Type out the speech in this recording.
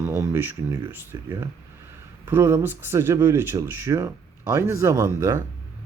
15 gününü gösteriyor. Programımız kısaca böyle çalışıyor. Aynı zamanda